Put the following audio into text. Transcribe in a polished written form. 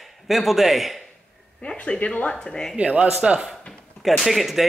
Eventful day. We actually did a lot today. Yeah, a lot of stuff. Got a ticket today.